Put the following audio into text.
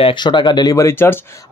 100 টাকা delivery charge.